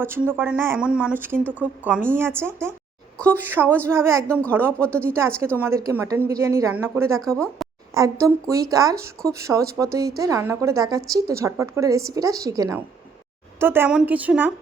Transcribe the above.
পছন্দ করে না এমন মানুষ কিন্তু খুব কমই আছে। খুব সহজভাবে একদম ঘরোয়া পদ্ধতিতে আজকে তোমাদেরকে মাটন বিরিয়ানি রান্না করে দেখাবো। একদম কুইক আর খুব সহজ পদ্ধতিতে রান্না করে দেখাচ্ছি, তো ঝটপট করে রেসিপিটা শিখে নাও। তো তেমন কিছু না।